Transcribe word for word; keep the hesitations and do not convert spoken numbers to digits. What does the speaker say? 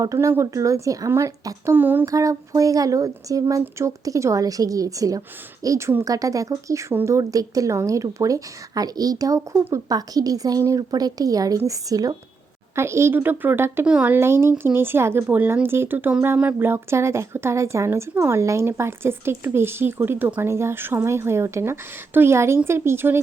ঘটনা ঘটলো যে আমার এত মন খারাপ হয়ে গেল যে মানে চোখ থেকে জল এসে গিয়েছিল। এই ঝুমকাটা দেখো কি সুন্দর দেখতে লংয়ের উপরে, আর এইটাও খুব পাখি ডিজাইনের উপরে একটা ইয়াররিংস ছিল। আর এই দুটো প্রোডাক্ট আমি অনলাইনেই কিনেছি, আগে বললাম যেহেতু তোমরা আমার ব্লগ যারা দেখো তারা জানো যে আমি অনলাইনে পারচেসটা একটু বেশিই করি, দোকানে যাওয়ার সময় হয়ে ওঠে না। তো ইয়াররিংসের পিছনে।